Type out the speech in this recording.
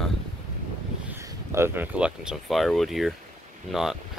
I've been collecting some firewood here. Not